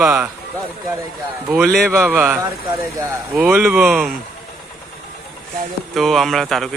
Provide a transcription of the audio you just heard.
বলে বাবা বলবম। তো আমরা।